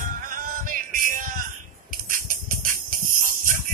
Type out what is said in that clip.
India.